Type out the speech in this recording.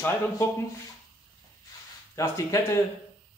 Schaltung gucken, dass die Kette